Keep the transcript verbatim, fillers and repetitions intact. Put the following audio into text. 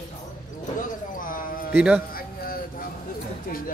Tí nữa.